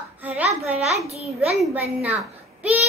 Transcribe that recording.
हरा भरा जीवन बनाओ।